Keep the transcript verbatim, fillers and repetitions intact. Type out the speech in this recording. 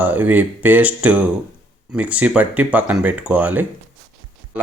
ఇవి paste mixie పట్టి పక్కన పెట్టుకోవాలి.